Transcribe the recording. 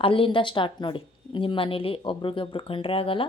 ಅಲ್ಲಿಂದ ಸ್ಟಾರ್ಟ್ ನೋಡಿ. ನಿಮ್ಮ ಮನೇಲಿ ಒಬ್ರಿಗೆ ಒಬ್ರು ಕಂಡ್ರೆ ಆಗಲ್ಲ.